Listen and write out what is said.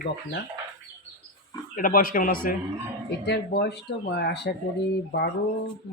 বকনা। এটা বয়স কেমন আছে? এটার বয়স তো আশা করি 12।